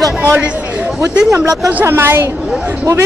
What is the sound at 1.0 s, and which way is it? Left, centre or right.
Speech, right.